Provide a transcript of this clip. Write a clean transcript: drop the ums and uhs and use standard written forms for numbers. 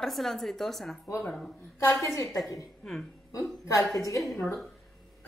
ಎಲ್ಲ ಒಂದ್ಸರಿ ತೋರ್ಸೋಣ. ಹೋಗೋಣ. 1/4 ಕೆಜಿ ಹಿಟ್ಟು ಹಾಕಿನಿ. 1/4 ಕೆಜಿಗೆ ನೋಡು.